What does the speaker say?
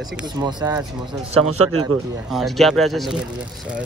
समोसा है, समोसा समोसा बिल्कुल। हाँ, क्या प्राइस है इसकी?